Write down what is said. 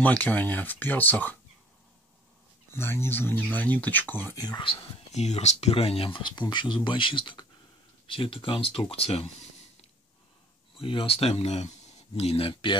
Обмакивание в перцах, нанизывание на ниточку и распиранием с помощью зубочисток. Вся эта конструкция. Мы ее оставим на дней на 5.